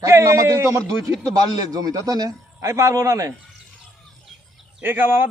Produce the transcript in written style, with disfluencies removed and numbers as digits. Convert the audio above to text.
কাটে নামা দিলে তো আমার 2 ফিট তো বাড়লে জমিটা, তাই না? আমি পারবো না নে, এ কাম আমার।